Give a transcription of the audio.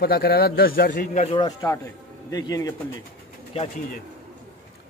पता करा था, 10,000 से इनका जोड़ा स्टार्ट है। देखिए इनके पल्ले क्या चीज़ है।